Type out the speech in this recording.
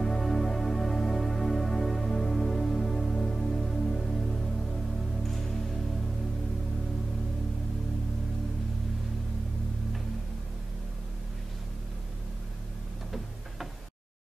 (no speech)